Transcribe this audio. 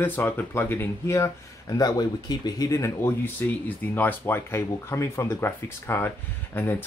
So I could plug it in here, and that way we keep it hidden, and all you see is the nice white cable coming from the graphics card and then